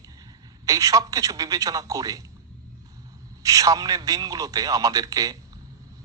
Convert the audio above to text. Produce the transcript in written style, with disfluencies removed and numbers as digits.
এই সব কিছু বিবেচনা করে সামনের দিনগুলোতে আমাদেরকে।